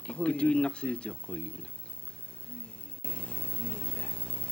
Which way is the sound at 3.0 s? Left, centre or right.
Left.